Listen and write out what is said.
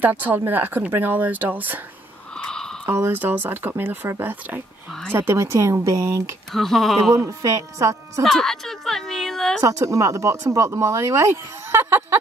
Dad told me that I couldn't bring all those dolls. All those dolls I'd got Mila for her birthday. Why? Said they were too big. They wouldn't fit. So That looks like Mila. I took them out of the box and brought them all anyway.